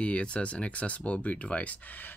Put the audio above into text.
It says inaccessible boot device.